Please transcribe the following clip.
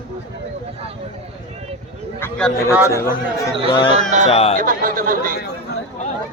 মেরেছে এবং সুন্দর 4। এবং বলতে বলতে।